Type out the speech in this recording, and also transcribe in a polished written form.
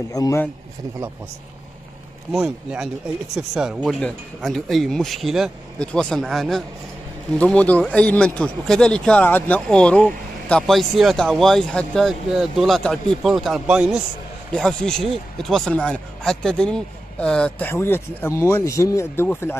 العمال يخدم في la poste. المهم اللي عنده اي استفسار ولا عنده اي مشكلة يتواصل معنا، ندوموندو اي منتوج. وكذلك راه عندنا اورو تاع بايسيرا تاع وايز، حتى الدولار تاع البيبل وتاع الباينس، اللي حاوس يشري يتواصل معنا. حتى دايرين تحويلات الأموال جميع الدول في العالم.